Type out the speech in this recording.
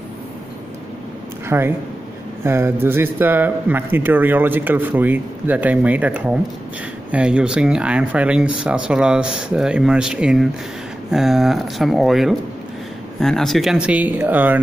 Hi, this is the magnetorheological fluid that I made at home using iron filings as well as immersed in some oil. And as you can see,